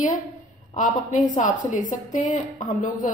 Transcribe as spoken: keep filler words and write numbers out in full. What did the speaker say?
है, आप अपने हिसाब से ले सकते हैं। हम लोग।